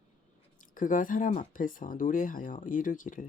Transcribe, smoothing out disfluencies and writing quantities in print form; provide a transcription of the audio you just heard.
그가 사람 앞에서 노래하여 이르기를.